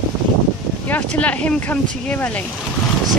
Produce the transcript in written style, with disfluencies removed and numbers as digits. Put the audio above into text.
You have to let him come to you, Ellie.